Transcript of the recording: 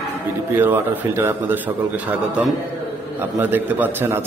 বিডিপিওর water filter আপনাদের সকলকে স্বাগতম। আপনারা দেখতে পাচ্ছেন।